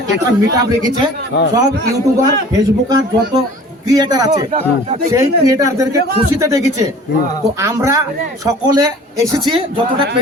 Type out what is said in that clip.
একটা meet up রেখেছে, সব ইউটিউবার, ফেসবুকার, যত ক্রিয়েটার আছে সেই ক্রিয়েটারদেরকে খুশিতে ডেকেছে। তো আমরা সকলে এসেছি যতটা।